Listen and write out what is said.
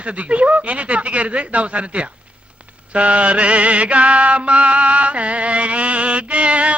ശ്രദ്ധിക്കൂ, ഇനി തെറ്റിക്കരുത്. ഇത് അവസാനത്തെയാ. സരേ ഗ മ. സരേ ഗ.